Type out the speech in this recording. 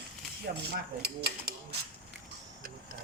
เชื่อมึงมากเลย